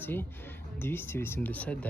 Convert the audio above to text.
289.